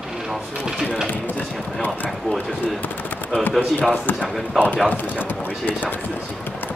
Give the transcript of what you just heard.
老师，我记得您之前好像有谈过，就是德希达思想跟道家思想的某一些相似性。